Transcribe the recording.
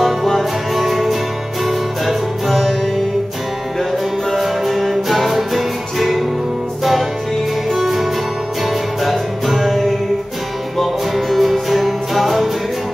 ไว้ แต่ทำไม เดินมาเนิ่นนานไม่ถึงสักที แต่ทำไม มองดูเส้นทางเหมือน